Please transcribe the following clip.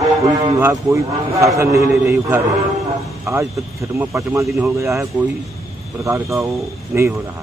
Police विभाग कोई प्रशासन नहीं ले रही, उठा रही है। आज तक छठवां पाँचवां दिन हो गया है, कोई प्रकार का वो नहीं हो रहा।